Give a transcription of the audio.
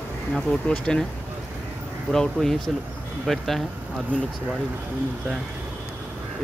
यहाँ पे auto stand है, पूरा ऑटो यहीं से बैठता है, आदमी लोग सवारी मिलता है।